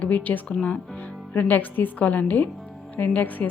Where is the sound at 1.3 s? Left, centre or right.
Left.